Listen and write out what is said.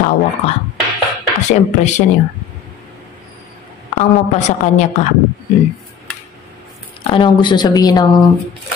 Asawa ka. Kasi Empress yan yun. Ang mapasa kanya ka. Ano ang gusto sabihin ng